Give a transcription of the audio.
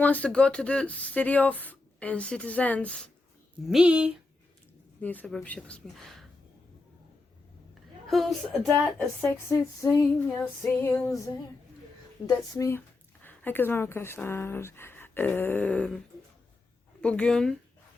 Wants to go to the city of NCTzens? Me. Neyse, böyle bir şey yapasım. Who's that sexy thing I see you there? That's me. Herkese merhaba arkadaşlar. Bugün